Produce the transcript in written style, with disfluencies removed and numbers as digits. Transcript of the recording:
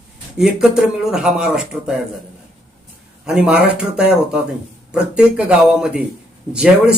एकत्र मिळून हा महाराष्ट्र तयार झालेला आहे. आणि महाराष्ट्र तयार होता नाही, प्रत्येक गावामध्ये ज्यावेळेस.